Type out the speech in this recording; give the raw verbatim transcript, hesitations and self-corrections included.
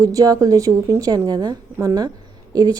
గుజ్జాకులది చూపించాను కదా మొన్న, ఇది.